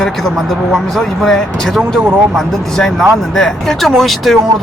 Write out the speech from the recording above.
저렇게도 만들어보고 하면서 이번에 최종적으로 만든 디자인 나왔는데 1.5인치 시트용으로도.